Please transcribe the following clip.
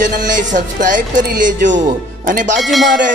ચેનલને સબસ્ક્રાઈબ કરી લેજો અને બાજુમાં.